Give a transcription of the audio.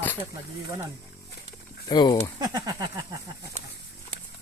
Akit, nag-iiwanan. Oo.